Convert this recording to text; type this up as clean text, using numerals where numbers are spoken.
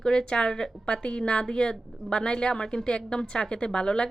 করে চার পাতি না দিয়ে বানাইলে আমার কিন্তু একদম চা খেতে ভালো লাগে।